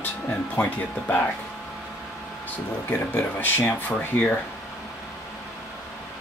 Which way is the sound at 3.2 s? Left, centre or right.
Left.